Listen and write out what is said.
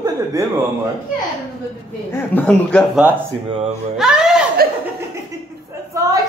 BBB, meu amor. O que era no BBB? Manu Gavassi, meu amor. Ah! Só.